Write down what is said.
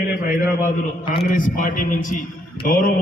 రేపు హైదరాబాద్లో కాంగ్రెస్ పార్టీ నుంచి గౌరవ.